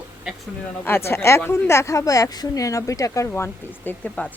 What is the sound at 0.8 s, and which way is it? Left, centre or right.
A woman's voice, left.